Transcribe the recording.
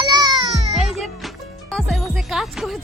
এই যে বসে বসে কাজ করছে।